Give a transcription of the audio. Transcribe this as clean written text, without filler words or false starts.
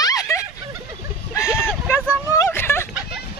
Kasamuka.